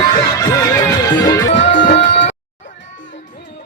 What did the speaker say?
(no speech)